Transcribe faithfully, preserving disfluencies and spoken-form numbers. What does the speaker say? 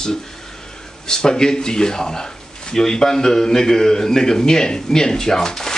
是 spaghetti 也好了，有一般的那个那个面面条。